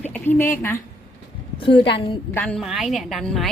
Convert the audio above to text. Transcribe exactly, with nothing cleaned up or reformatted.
พี่เมฆนะ คือดันดันไม้เนี่ย ดันไม้